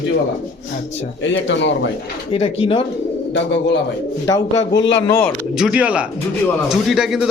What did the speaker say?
আচ্ছা, এই একটা নর ভাই। এটা কি নর? ডাউকা গোলা ভাই। ডাউকা গোল্লা নর, ঝুটিওয়ালা। ঝুটিওয়ালা। ঝুটিটা কিন্তু।